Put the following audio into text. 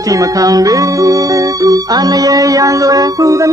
ထိမခံပေ အန္တရာယ်ရန်စွဲဟူသ